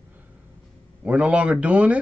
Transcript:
We're no longer doing it.